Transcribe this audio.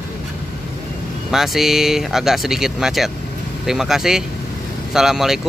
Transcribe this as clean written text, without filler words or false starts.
Masih agak sedikit macet. Terima kasih. Assalamualaikum.